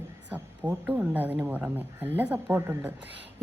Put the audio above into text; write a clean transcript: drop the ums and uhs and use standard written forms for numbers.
സപ്പോർട്ടും ഉണ്ട്, അതിന് പുറമെ നല്ല സപ്പോർട്ടുണ്ട്.